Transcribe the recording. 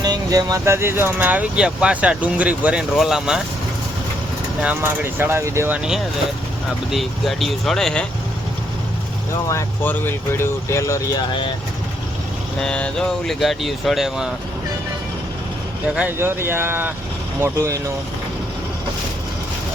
જય માતાજી. જો અમે આવી ગયા પાછા ડુંગળી ભરીને રોલામાં, ને આમાં આગળ ચડાવી દેવાની છે. આ બધી ગાડીઓ ચડે છે. જો એક ફોર વ્હીલ પડ્યું, ટેલરિયા છે, ને જો ઓલી ગાડીઓ ચડે માં દેખાય, જો રહ્યા મોઢું એનું.